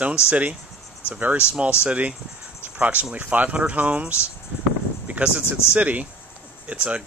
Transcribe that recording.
Own city. It's a very small city. It's approximately 500 homes. Because it's a city, it's a